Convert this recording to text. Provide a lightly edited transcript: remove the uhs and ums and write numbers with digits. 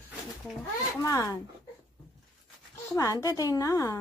이거, 잠깐만. 그러면 안 돼, 데이나.